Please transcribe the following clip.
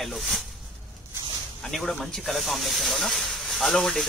Yellow అన్ని కూడా మంచి కలర్ కాంబినేషన్ లోన ఆల్ ఓవర్.